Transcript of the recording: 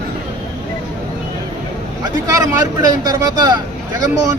అధికార మార్పిడి అయిన తర్వాత జగన్మోహన్